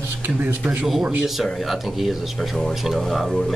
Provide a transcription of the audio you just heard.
Can be a special horse. Yes, sir. I think he is a special horse. You know, I rode him.